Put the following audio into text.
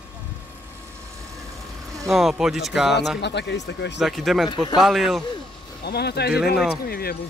No, pohodička, Má také isté ešte. Taký dement podpálil. A možno to aj Dilino. Mi vjebu.